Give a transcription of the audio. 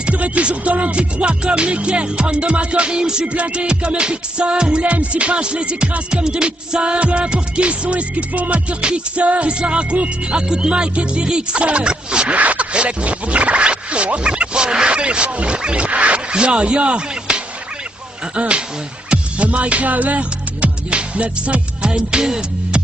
Resterai toujours dans l'anti-3 comme les guerres. On de ma corime, je suis blindé comme un pixel. Ou les MC pas, je les écrase comme des mixeurs. Peu importe qui ils sont et ce qu'ils font, ma cœur kick. Qui se la raconte à coup de mic et de lyrics. Ya ya. 1 1, ouais. M I K E R 9 5 A N P.